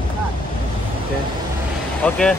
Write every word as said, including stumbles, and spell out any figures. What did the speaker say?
Oke. Oke.